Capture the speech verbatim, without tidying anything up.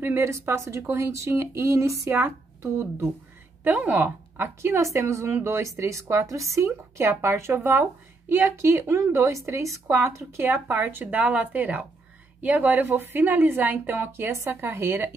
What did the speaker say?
Primeiro espaço de correntinha e iniciar tudo. Então, ó, aqui nós temos um, dois, três, quatro, cinco, que é a parte oval, e aqui um, dois, três, quatro, que é a parte da lateral. E agora, eu vou finalizar, então, aqui essa carreira.